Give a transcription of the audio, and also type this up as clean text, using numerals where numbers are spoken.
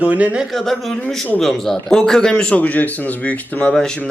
Dönene kadar ölmüş oluyorum zaten. O kremi soracaksınız büyük ihtimal. Ben şimdi.